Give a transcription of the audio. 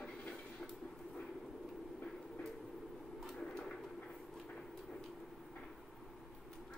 (no speech)